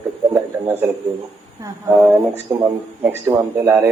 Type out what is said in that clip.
President ആയിട്ട് എന്നെ select ചെയ്തു. Next month Lala.